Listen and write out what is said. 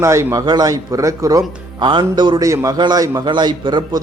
மகளாய் பிறக்கிறோம். ஆண்டவருடைய மகளாய் மகளாய் பிறப்பது.